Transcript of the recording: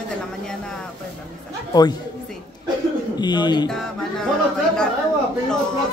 De la mañana, pues, la misa. Hoy. Sí. Y ahorita van a bailar los.